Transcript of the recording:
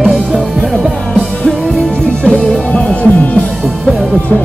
Don't care about things you say, promises.